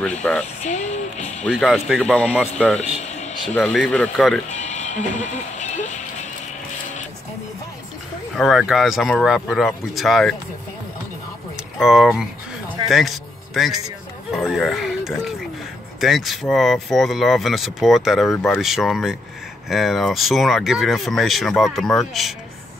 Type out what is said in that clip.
Really bad. What do you guys think about my mustache? Should I leave it or cut it? All right, guys, I'm gonna wrap it up. We tired. Thanks. Oh yeah, thank you. Thanks for all the love and the support that everybody's showing me. And soon I'll give you the information about the merch.